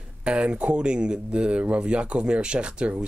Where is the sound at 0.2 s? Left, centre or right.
Right.